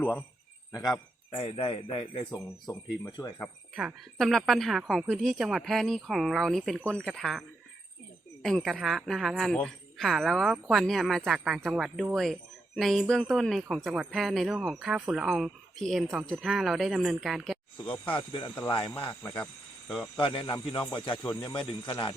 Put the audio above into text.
หลวงนะครับ ได้ส่งทีมมาช่วยครับ ค่ะสำหรับปัญหาของพื้นที่จังหวัดแพร่นี่ของเรานี่เป็นก้นกระทะ แอ่งกระทะนะคะท่าน ครับผม ค่ะ แล้วก็ควันเนี่ยมาจากต่างจังหวัดด้วย ในเบื้องต้นในของจังหวัดแพร่ในเรื่องของค่าฝุ่นละออง PM 2.5 เราได้ดำเนินการแก้ สุขภาพที่เป็นอันตรายมากนะครับแล้วก็แนะนำพี่น้องประชาชนเนี่ยไม่ถึงขนาด